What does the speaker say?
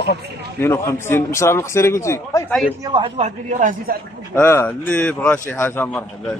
52. مشرع بالقصيري قلتي؟ طيب عيط لي واحد قال لي راه زيت عندك. اللي بغى شي حاجة مرحبا.